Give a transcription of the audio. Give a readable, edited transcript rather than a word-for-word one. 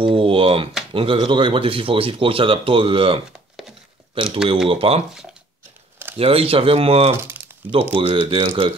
Un încărcător care poate fi folosit cu orice adaptor pentru Europa. Iar aici avem docuri de încărcare.